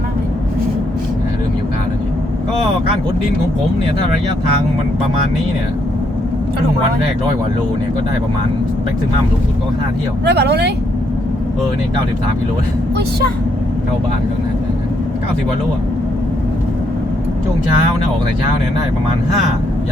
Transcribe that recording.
มากเลย นะเริ่มหิวข้าวแล้วนี่ก็การขนดินของผมเนี่ยถ้าระยะทางมันประมาณนี้เนี่ย ก็600 วันแรก100กว่าโลเนี่ยก็ได้ประมาณ maximum สูงสุดก็5เที่ยว 100 กว่าโลเลย เออนี่93กิโล โอ้ยชะ เข้าบ้านก็น่าจะ90กว่าโลอะช่วงเช้านะออกแต่เช้าเนี่ยได้ประมาณ5